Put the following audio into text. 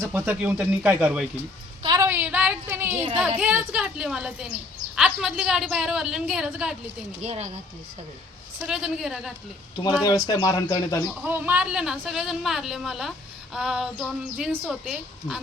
पथक येऊन त्यांनी काय कारवाई केली? कारवाई डायरेक्ट त्यांनी घेरच घातले मला त्यांनी. आतमधली गाडी बाहेर वरली आणि घेरच घातली त्यांनी. घेरा घातली सगळे. सगळेजण घेरा घातले. तुम्हाला त्यावेळेस काय मारहाण करण्यात आली? हो, मारले ना, सगळेजण मारले मला. दोन जीन्स होते आणि.